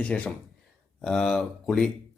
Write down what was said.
ശേഷം കുളി.